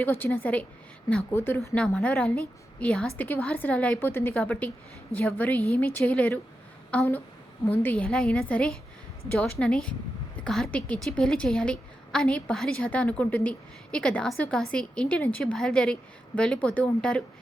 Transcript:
వచ్చినా సరే నా కూతురు, నా మనవరాల్ని ఈ ఆస్తికి వారసురాలు అయిపోతుంది కాబట్టి ఎవ్వరూ ఏమీ చేయలేరు. అవును, ముందు ఎలా అయినా సరే జోష్నని కార్తిక్ ఇచ్చి పెళ్లి చేయాలి అని పారిజాత అనుకుంటుంది. ఇక దాసు కాశీ ఇంటి నుంచి బయలుదేరి వెళ్ళిపోతూ ఉంటారు.